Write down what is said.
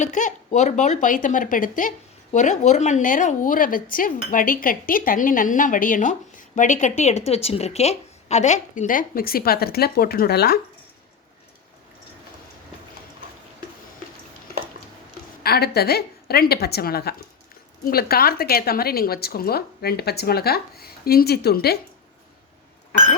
உங்களுக்கு ஒரு பவுல் பைத்தம்பருப்பு எடுத்து ஒரு மணி நேரம் ஊற வச்சு வடிகட்டி தண்ணி நல்லா வடியணும். வடிகட்டி எடுத்து வச்சுட்டுருக்கேன். அதை இந்த மிக்சி பாத்திரத்தில் போட்டு விடலாம். அடுத்தது 2 பச்சை மிளகா. உங்களுக்கு காரத்துக்கு ஏற்ற மாதிரி நீங்கள் வச்சுக்கோங்க. 2 பச்சை மிளகா, இஞ்சி துண்டு, அப்புறம்.